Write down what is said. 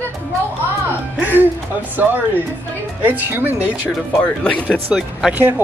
Throw up. I'm sorry. It's human nature to fart. Like, that's like, I can't hold.